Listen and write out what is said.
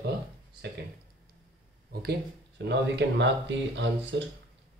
Per second. Okay, so now we can mark the answer.